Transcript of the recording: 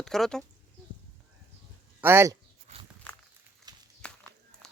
ખરો તું. હાલ.